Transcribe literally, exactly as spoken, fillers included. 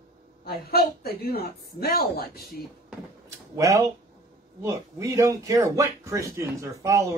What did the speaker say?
I hope they do not smell like sheep. Well, look, we don't care what Christians or followers.